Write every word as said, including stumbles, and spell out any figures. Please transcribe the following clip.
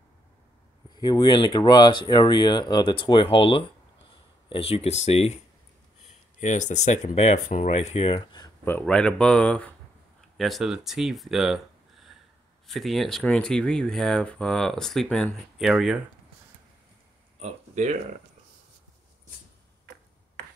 Here we're in the garage area of the Toyhola, as you can see. Here's the second bathroom right here, but right above, next to the T V, the fifty inch screen T V, you have uh, a sleeping area up there.